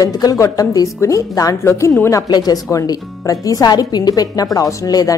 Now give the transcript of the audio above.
జంతికల గొట్టం తీసుకుని దాంట్లోకి నూనె అప్లై చేసుకోండి. ప్రతిసారి పిండి పెట్టినప్పుడు అవసరం లేదండి.